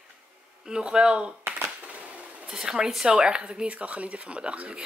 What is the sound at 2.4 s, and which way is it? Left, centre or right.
Speech, centre.